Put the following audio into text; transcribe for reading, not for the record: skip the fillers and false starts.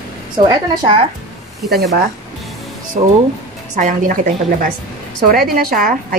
So, eto na siya. Kita nyo ba? So, sayang di nakita yung paglabas. So, ready na siya.